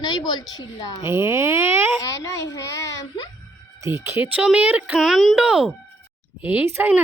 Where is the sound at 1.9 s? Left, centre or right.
Left.